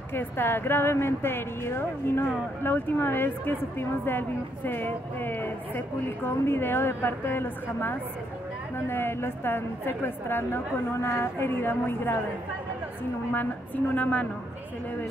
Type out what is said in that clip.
Que está gravemente herido y no, la última vez que supimos de él se publicó un video de parte de los Hamas donde lo están secuestrando con una herida muy grave, sin una mano, se le ve.